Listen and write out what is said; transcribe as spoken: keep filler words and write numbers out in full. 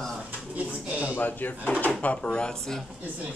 It's a About your future paparazzi. It's an.